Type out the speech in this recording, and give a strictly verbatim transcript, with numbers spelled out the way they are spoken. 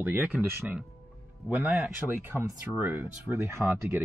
The air conditioning, when they actually come through, it's really hard to get